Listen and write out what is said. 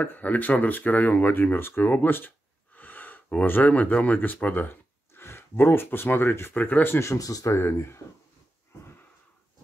Александровский район, Владимирская область. Уважаемые дамы и господа. Брус, посмотрите, в прекраснейшем состоянии.